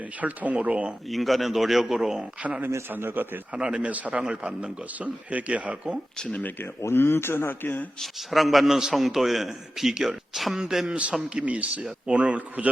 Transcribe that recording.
혈통으로, 인간의 노력으로 하나님의 자녀가 돼 하나님의 사랑을 받는 것은 회개하고 주님에게 온전하게 사랑받는 성도의 비결, 참된 섬김이 있어야. 오늘 9절.